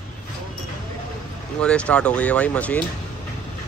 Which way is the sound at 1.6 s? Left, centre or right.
Centre.